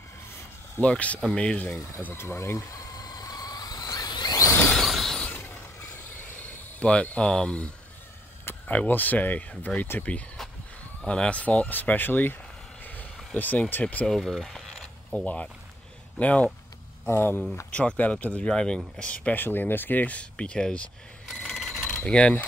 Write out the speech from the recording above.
Looks amazing as it's running. But I will say, very tippy on asphalt, especially. This thing tips over a lot. Now, chalk that up to the driving, especially in this case, because again,